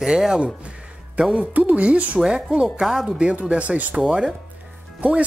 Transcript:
Então, tudo isso é colocado dentro dessa história, com